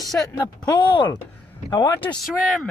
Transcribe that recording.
Sit in the pool. I want to swim.